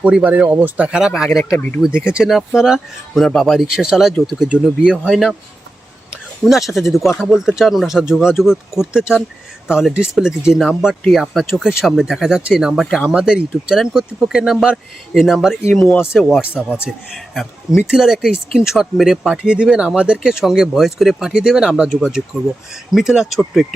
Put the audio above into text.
পরিবারের অবস্থা খারাপ। আগের একটা ভিডিও দেখেছেন আপনারা, ওনার বাবা রিক্সা চালায়, যৌতুকের জন্য বিয়ে হয় না। ওনার সাথে যদি কথা বলতে চান, ওনার সাথে যোগাযোগ করতে চান, তাহলে ডিসপ্লেতে যে নাম্বারটি আপনার চোখের সামনে দেখা যাচ্ছে, এই নাম্বারটি আমাদের ইউটিউব চ্যানেল কর্তৃপক্ষের নাম্বার। এই নাম্বার ইমো আছে, হোয়াটসঅ্যাপ আছে। হ্যাঁ, মিথিলার একটা স্ক্রিনশট মেরে পাঠিয়ে দিবেন আমাদেরকে, সঙ্গে ভয়েস করে পাঠিয়ে দেবেন, আমরা যোগাযোগ করব। মিথিলার ছোট্ট একটি।